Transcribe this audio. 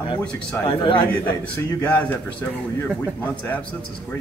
I'm always excited for Media Day to see you guys after several years, weeks, months absence. It's great.